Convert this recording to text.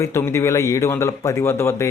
9,710 వద్ద.